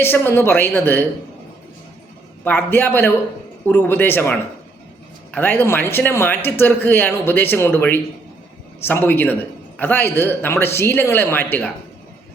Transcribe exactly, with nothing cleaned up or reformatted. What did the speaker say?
ഉപദേശം എന്ന് പറയുന്നത് ഇപ്പം അധ്യാപന ഒരു ഉപദേശമാണ്. അതായത് മനുഷ്യനെ മാറ്റി തീർക്കുകയാണ് ഉപദേശം കൊണ്ട് വഴി സംഭവിക്കുന്നത്. അതായത് നമ്മുടെ ശീലങ്ങളെ മാറ്റുക.